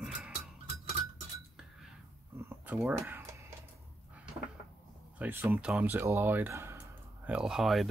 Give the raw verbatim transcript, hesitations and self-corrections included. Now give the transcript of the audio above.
Not to worry. Say sometimes it'll hide, it'll hide.